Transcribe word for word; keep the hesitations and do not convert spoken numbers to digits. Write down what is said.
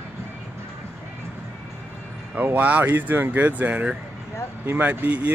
Oh wow, he's doing good, Xander. Yep. He might beat you.